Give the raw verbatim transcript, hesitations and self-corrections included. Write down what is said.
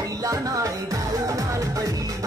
लीला नाले जाऊ लाल परी।